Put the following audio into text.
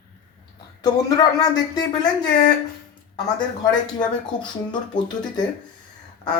তো বন্ধুরা, আপনারা দেখতেই পেলেন যে আমাদের ঘরে কিভাবে খুব সুন্দর পদ্ধতিতে।